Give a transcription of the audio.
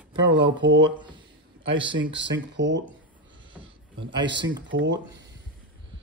Parallel port, async sync port, an async port.